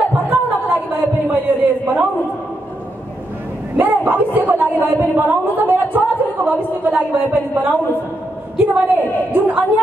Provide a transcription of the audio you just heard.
फर्काउनको लागि भए पनि मैले यो देश बनाउनु छ। मेरो भविष्यको लागि भए पनि बनाउनु छ, मेरा छोराछोरीको भविष्यको लागि भए पनि बनाउनु छ। किनभने जुन अन्याय।